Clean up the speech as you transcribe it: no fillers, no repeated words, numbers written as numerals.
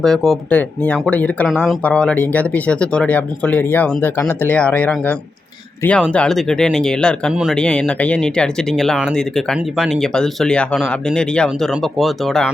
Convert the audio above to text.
கோவப்பட்டு, நீ என் கூட இருக்கலைனாலும் பரவாயில்லடி, எங்கேயாவது போய் செத்து தொலைடி அப்படின்னு சொல்லி ரியா வந்து கன்னத்திலேயே அரைகிறாங்க. ரியா வந்து அழுதுகிட்டே, நீங்கள் எல்லார் கண் முன்னாடியும் என்னை கையை நீட்டி அடிச்சிட்டிங்களா ஆனந்த், இதுக்கு கண்டிப்பாக நீங்கள் பதில் சொல்லி ஆகணும் அப்படின்னு ரியா வந்து ரொம்ப கோவத்தோட.